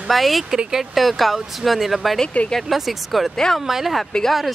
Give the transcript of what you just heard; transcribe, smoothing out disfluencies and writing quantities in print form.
అబ్బాయి క్రికెట్ కౌచ్లో నిలబడి క్రికెట్లో సిక్స్ కొడితే అమ్మాయిలు హ్యాపీగా.